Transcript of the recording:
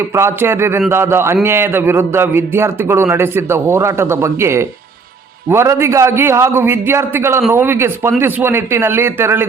ಪ್ರಾಚಾರ್ಯರಿಂದಾದ ಅನ್ಯಾಯದ ವಿರುದ್ಧ ವಿದ್ಯಾರ್ಥಿಗಳು ನಡೆಸಿದ್ದ ಹೋರಾಟದ ಬಗ್ಗೆ ವರದಿಗಾಗಿ ಹಾಗೂ ವಿದ್ಯಾರ್ಥಿಗಳ ನೋವಿಗೆ ಸ್ಪಂದಿಸುವ ನಿಟ್ಟಿನಲ್ಲಿ ತೆರಳಿದ.